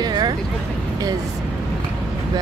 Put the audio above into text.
Here is.